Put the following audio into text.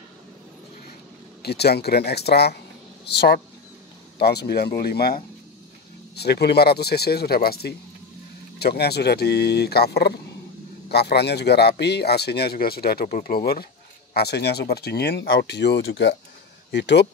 Kijang Grand Extra Short tahun 95, 1500 cc sudah pasti. Joknya sudah di cover, coverannya juga rapi, AC-nya juga sudah double blower, AC-nya super dingin, audio juga hidup.